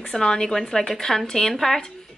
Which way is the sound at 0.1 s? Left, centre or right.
Centre.